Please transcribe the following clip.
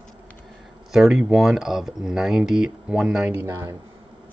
31 of 90, 199.